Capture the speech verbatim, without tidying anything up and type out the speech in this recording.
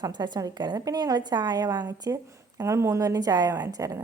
സംസാരിച്ചുകൊണ്ടിരിക്കുകയായിരുന്നു. പിന്നെ ഞങ്ങൾ ചായ വാങ്ങിച്ച്, ഞങ്ങൾ മൂന്നുപേരും ചായ വാങ്ങിച്ചായിരുന്നു.